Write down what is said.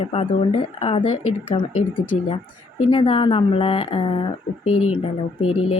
അപ്പോൾ അതുകൊണ്ട് അത് എടുത്തിട്ടില്ല. പിന്നെ ഇതാ നമ്മളെ ഉപ്പേരി ഉണ്ടല്ലോ, ഉപ്പേരിയിൽ.